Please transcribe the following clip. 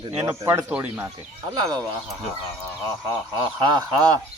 એનો પડ તોડી નાખે. અલા બાબા, હા હા હા હા હા હા હા.